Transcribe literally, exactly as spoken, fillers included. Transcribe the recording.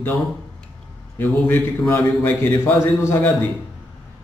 Então, eu vou ver o que que o meu amigo vai querer fazer nos H D.